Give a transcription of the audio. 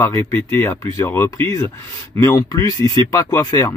Répété à plusieurs reprises, mais en plus il sait pas quoi faire.